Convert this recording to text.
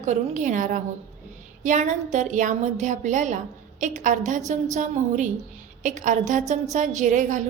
करून घेणार आहोत. यानंतर यामध्ये आपल्याला एक अर्धा चमचा मोहरी, एक अर्धा चमचा जिरे घालून.